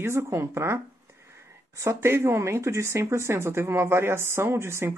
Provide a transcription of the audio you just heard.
Comprar, só teve um aumento de 100%, só teve uma variação de 100%.